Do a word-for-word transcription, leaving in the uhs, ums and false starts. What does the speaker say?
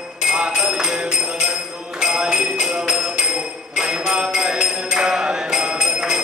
हाथ लिए लड्डू साई सुरवर को, महिमा कहे न जाए।